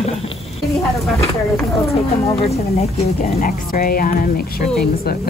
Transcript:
Maybe had a rough start. I think we'll take him over to the NICU, get an x-ray on him, make sure things look